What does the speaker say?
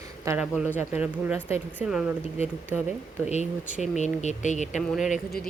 তারা বললো যে আপনারা ভুল রাস্তায় ঢুকছেন, অন্য দিক দিয়ে ঢুকতে হবে। তো এই হচ্ছে মেন গেটটা, এই গেটটা মনে রেখে যদি।